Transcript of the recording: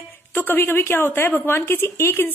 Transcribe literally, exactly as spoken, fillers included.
तो कभी कभी क्या होता है, भगवान किसी एक।